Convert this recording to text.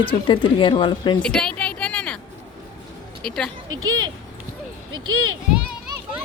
చుట్టే తిరిగారు వాళ్ళ ఫ్రెండ్స్. ఇట్రా ఇట్రా ఇట్రా నాన్న, ఇట్రా. విక్కీ, విక్కీ.